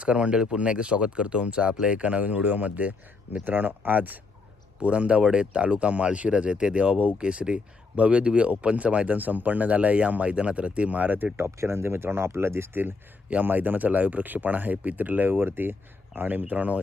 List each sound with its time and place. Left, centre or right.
0.0 s speech: right
11.3 s speech: right
13.3 s speech: right